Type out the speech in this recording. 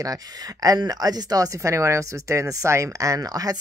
And I just asked if anyone else was doing the same, and I had